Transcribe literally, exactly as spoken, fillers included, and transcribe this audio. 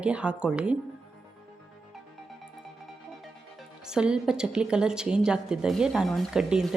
ಹಾಕ್ಕೊಳ್ಳಿ. ಸ್ವಲ್ಪ chakli colour change ಆಗ್ತಿದ್ದಂಗೆ ನಾನು ಒಂದು ಕಡ್ಡಿಯಿಂದ.